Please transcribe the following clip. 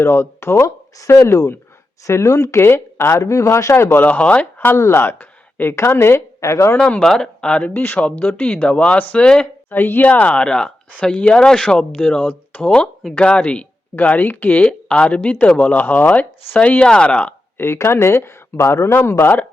অর্থ সেলুন। সেলুনকে আরবি ভাষায় বলা হয় হাল্লাক। এখানে 11 নাম্বার আরবি শব্দটি দেওয়া আছে সাইয়ারা। সাইয়ারা শব্দের অর্থ গাড়ি। গাড়িকে আরবিতে বলা হয় সাইয়ারা। এখানে 12 নাম্বার।